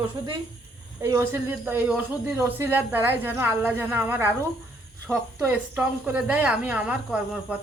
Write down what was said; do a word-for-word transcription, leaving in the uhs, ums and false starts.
ওষুধই এই ওষুধ এই ওষুধের ওসিলার দ্বারাই যেন আল্লাহ যেন আমার আরও শক্ত স্ট্রং করে দেয়, আমি আমার কর্মের পথ।